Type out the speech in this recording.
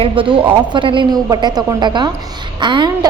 ಹೇಳ್ಬೋದು ಆಫರಲ್ಲಿ ನೀವು ಬಟ್ಟೆ ತೊಗೊಂಡಾಗ. ಆ್ಯಂಡ್.